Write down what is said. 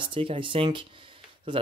I think. So